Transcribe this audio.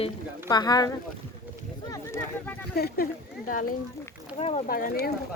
পাহাড়। ডালিম বাগানে।